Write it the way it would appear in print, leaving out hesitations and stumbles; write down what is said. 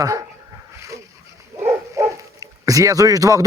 Зв'язуєш двох.